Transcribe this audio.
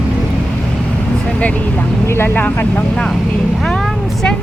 Sandali lang, nilalakad lang namin ang